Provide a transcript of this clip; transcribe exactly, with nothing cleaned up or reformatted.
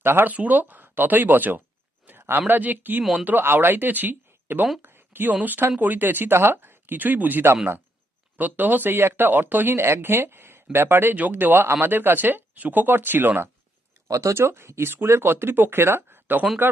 তাহার সুরও তথৈবচ। আমরা যে কি মন্ত্র আওড়াইতেছি এবং কি অনুষ্ঠান করিতেছি তাহা কিছুই বুঝিতাম না। প্রত্যহ সেই একটা অর্থহীন একঘেয়ে ব্যাপারে যোগ দেওয়া আমাদের কাছে সুখকর ছিল না। অথচ স্কুলের কর্তৃপক্ষেরা তখনকার।